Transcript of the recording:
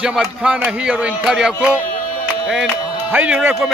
Jamatkhana here in Kariakoo, and highly recommend.